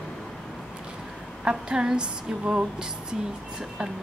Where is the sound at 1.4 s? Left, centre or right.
Right.